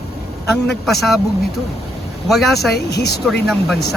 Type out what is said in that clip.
Ang nagpasabog nito. Wala sa history ng bansa.